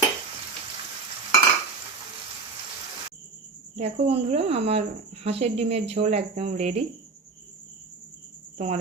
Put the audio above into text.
দেখো বন্ধুরা, আমার হাঁসের ডিমের ঝোল একদম রেডি। তোমাদের।